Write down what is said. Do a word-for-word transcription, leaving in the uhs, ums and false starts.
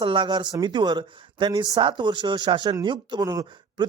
सल्लागार समितीवर त्यांनी सात वर्ष शासन नियुक्त म्हणून.